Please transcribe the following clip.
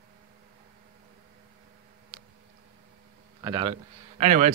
I doubt it. Anyway,